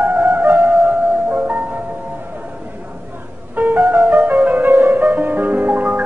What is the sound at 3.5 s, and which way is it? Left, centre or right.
Music, right.